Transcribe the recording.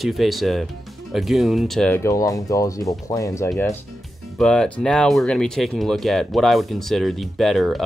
Two-Face a goon to go along with all his evil plans, I guess. But now we're going to be taking a look at what I would consider the better